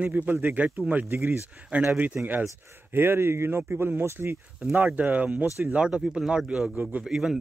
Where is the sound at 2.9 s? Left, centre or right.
Right.